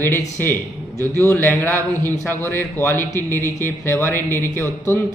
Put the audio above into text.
বেড়েছে। যদিও ল্যাংড়া এবং হিমসাগরের কোয়ালিটির নিরিখে, ফ্লেভারের নিরিখে অত্যন্ত।